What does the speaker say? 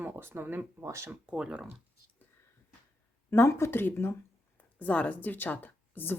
Основним вашим кольором. Нам потрібно зараз, дівчата, з